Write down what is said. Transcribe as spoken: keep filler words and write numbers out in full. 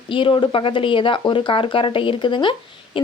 ஈரோடு பக்கத்துலேயே தான் ஒரு கார் கரட்டை இருக்குதுங்க.